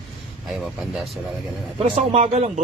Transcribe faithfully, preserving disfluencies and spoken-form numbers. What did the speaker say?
Ayaw mapanda. So lalagyan na natin. Pero sa umaga lang, bro.